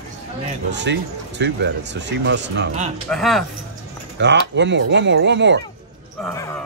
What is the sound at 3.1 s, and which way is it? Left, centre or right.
Speech, centre.